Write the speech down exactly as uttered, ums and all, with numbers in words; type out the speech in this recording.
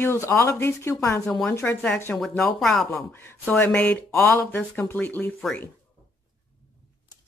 Use all of these coupons in one transaction with no problem, so it made all of this completely free.